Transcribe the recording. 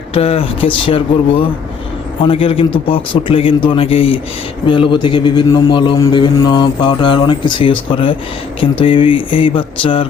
একটা case share করব। অনেকের কিন্তু পক্স উঠলে কিন্তু অনেকেই অ্যালোপ্যাথিকে বিভিন্ন মলম, বিভিন্ন পাউডার অনেক কিছু ইউজ করে, কিন্তু এই বাচ্চার